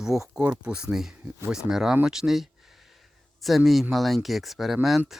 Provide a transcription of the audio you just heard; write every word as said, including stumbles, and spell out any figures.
Двохкорпусний восьмирамочний. Це мій маленький експеримент.